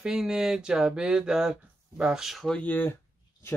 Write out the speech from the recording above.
جعبه در بخش های.